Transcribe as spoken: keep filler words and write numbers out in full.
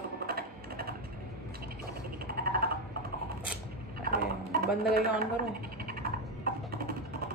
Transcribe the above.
बंद करके ऑन करूँ।